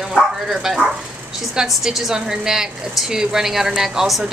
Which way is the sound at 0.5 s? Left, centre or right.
Centre.